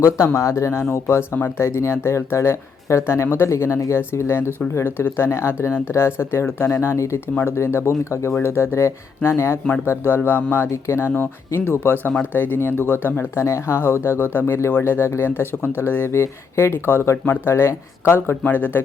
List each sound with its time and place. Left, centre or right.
0.3 s speech: left
10.7 s speech: left
12.7 s speech: right
13.0 s speech: left
13.3 s speech: left
18.4 s speech: left